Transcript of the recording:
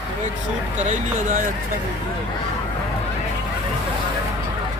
तो एक शूट कर ही लिया जाए अच्छा वीडियो।